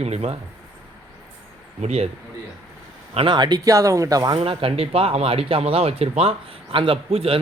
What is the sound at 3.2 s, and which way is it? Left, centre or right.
Speech, right.